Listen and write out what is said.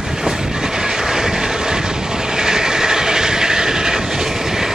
(no speech)